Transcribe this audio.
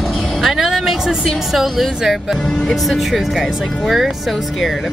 I know that makes us seem so loser, but it's the truth, guys. Like, we're so scared.